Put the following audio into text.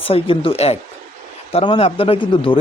কিন্তু এক। তার মানে আপনারা কিন্তু ধরে